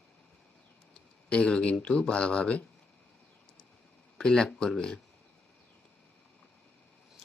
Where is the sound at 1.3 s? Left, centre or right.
Left.